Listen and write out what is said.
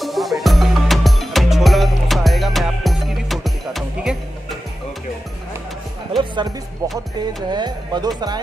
वहाँ बैठे। अभी छोला समोसा आएगा, मैं आपको उसकी भी फ़ोटो दिखाता हूँ, ठीक है? Okay okay. मतलब सर्विस बहुत तेज़ है बदोसराय।